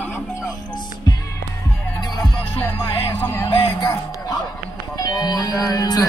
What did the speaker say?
And then when I start showing my ass, I'm a bad guy.